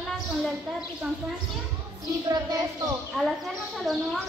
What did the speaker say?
Con lealtad y constancia. Sí, protesto. Al hacernos el honor.